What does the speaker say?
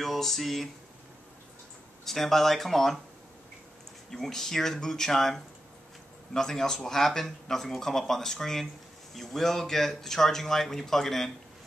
You'll see standby light come on. You won't hear the boot chime. Nothing else will happen. Nothing will come up on the screen. You will get the charging light when you plug it in.